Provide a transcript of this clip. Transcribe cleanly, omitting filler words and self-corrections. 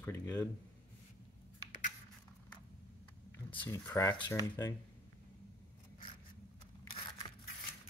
Pretty good. I don't see any cracks or anything.